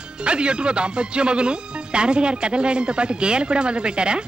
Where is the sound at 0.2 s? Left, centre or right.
Right.